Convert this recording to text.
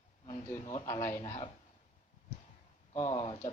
มันคือโน้ตอะไรนะครับ ก็จะ